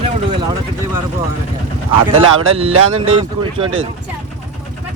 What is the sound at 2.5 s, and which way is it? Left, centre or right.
Speech, centre.